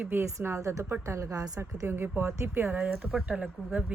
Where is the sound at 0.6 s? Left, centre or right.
Right.